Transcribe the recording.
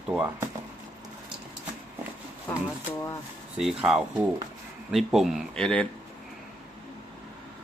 ตัว กล่องละตัว สีขาวคู่ นี่ปุ่ม SS